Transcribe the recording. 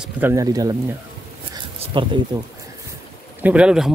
Sebenarnya di dalamnya seperti itu. Ini padahal udah.